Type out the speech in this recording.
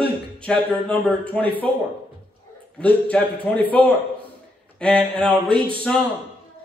Luke chapter number 24. Luke chapter 24. And I'll read some.